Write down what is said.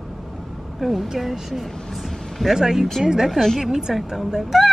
Oh, weak ass shit. That's how you kiss. That couldn't get me turned on, baby.